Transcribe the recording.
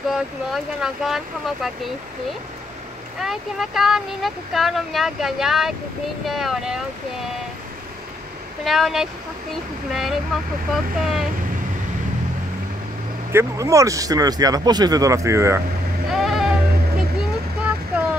Κόσμο για να δω αν θα μου απαντήσει. Και μετά αν είναι του κάνω μια αγκαλιά επειδή είναι ωραίο και πλέον έχει χαθεί στις μέρες μας, οπότε. Και μόνη σου στην Ορεστιάδα, πώς ήρθε τώρα αυτή η ιδέα; Ξεκίνησε από το